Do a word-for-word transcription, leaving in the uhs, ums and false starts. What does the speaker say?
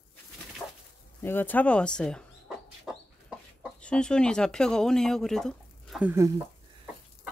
내가 잡아왔어요. 순순히 잡혀가 오네요, 그래도.